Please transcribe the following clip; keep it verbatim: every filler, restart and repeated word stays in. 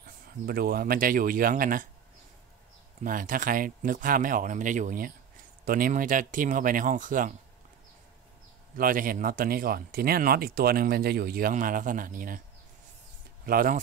มาดูมันจะอยู่เยื้องกันนะ มาถ้าใครนึกภาพไม่ออกนะมันจะอยู่อย่างเงี้ย ตัวนี้มันจะทิ่มเข้าไปในห้องเครื่อง เราจะเห็นน็อตตัวนี้ก่อน ทีนี้น็อตอีกตัวหนึ่งมันจะอยู่เยื้องมาลักษณะนี้นะ เราต้อง